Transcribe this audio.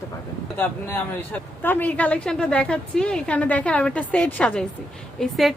পারবেন। আপনি আমার তো আমি এই কালেকশনটা দেখাচ্ছি। এখানে দেখেন, আমি একটা সেট সাজাইছি। এই সেট।